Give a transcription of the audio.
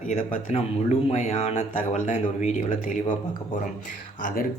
இதை பற்றின முழுமையான தகவல் தான் இந்த ஒரு வீடியோவில் தெளிவாக பார்க்க போகிறோம். அதற்கு.